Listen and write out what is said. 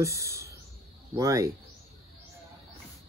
Y.